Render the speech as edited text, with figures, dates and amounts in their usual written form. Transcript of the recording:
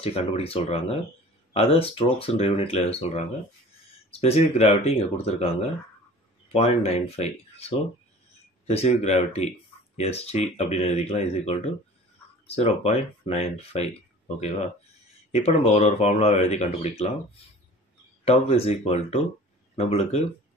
கண்டுபிடிக்க சொல்கிறாங்க. அதை ஸ்ட்ரோக்ஸ்ன்ற யூனிட்டில் சொல்கிறாங்க. ஸ்பெசிஃபிக் கிராவிட்டி இங்கே கொடுத்துருக்காங்க 0.95. So specific gravity SG அப்படின்னு எழுதிக்கலாம், is equal to 0.95. ஓகேவா? இப்போ நம்ம ஒரு ஒரு ஃபார்முலாவை எழுதி கண்டுபிடிக்கலாம். Tau is equal to நம்மளுக்கு